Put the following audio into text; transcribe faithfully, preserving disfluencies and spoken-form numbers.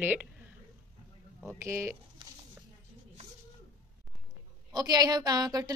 Blade. Okay. Okay, I have uh, cut the